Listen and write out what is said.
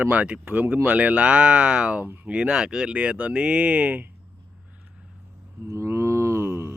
สมาชิกเพิ่มขึ้นมาแล้ว มีหน้าเกิดเรียนตอนนี้